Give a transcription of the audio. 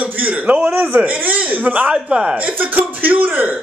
Computer. No, it isn't. It is. It's an iPad. It's a computer.